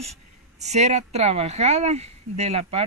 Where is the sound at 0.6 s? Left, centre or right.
Centre.